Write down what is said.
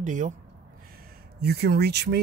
deal. You can reach me